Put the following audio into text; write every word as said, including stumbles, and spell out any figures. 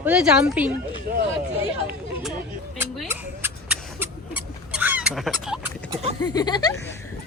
ওদের jumping. Penguin.